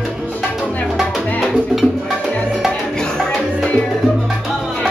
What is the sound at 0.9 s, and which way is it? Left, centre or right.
Music, centre.